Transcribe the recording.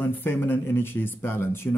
And feminine energy is balanced.